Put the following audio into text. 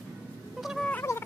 Mungkin aku biasa.